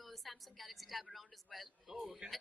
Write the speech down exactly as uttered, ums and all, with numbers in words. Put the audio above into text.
Samsung Galaxy Tab around as well. Oh, okay.